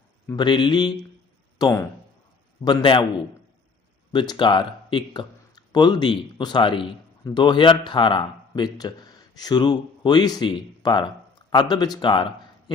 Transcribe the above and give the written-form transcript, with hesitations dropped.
ਬਰੇਲੀ ਤੋਂ ਬੰਦਿਆਊ ਵਿਚਕਾਰ ਇੱਕ ਪੁਲ ਦੀ ਉਸਾਰੀ 2018 ਵਿੱਚ ਸ਼ੁਰੂ ਹੋਈ ਸੀ, ਪਰ ਅੱਧ ਵਿਚਕਾਰ।